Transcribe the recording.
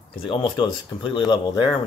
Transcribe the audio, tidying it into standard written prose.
Because it almost goes completely level there.